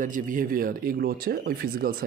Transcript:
যে বিহেভিয়ার, এগুলো হচ্ছে ওই ফিজিক্যাল।